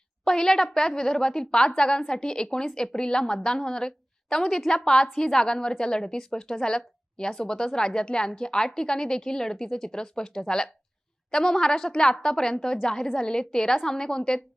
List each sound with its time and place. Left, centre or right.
0.3 s a woman's voice: centre